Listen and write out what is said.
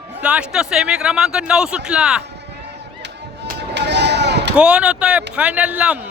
Last semi क्रमांक 9 सुटला. कोण होतोय फायनलला?